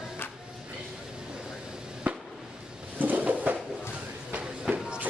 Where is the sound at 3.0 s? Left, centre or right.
Right.